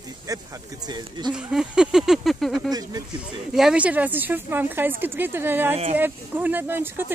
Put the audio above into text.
Die App hat gezählt. Ich hab nicht mitgezählt. Ja, Michael, du hast dich fünfmal im Kreis gedreht und dann hat die App 109 Schritte.